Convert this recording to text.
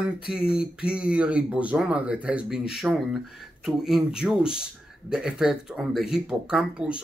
Anti-P ribosomal that has been shown to induce the effect on the hippocampus,